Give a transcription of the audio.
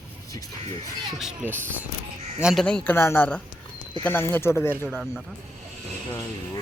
Sixth place. Sixth place. అంతేనా? ఇక్కడ అన్నారా? ఇక్కడ ఇంకా చోట వేరే చోట అన్నారా? ఇంకా.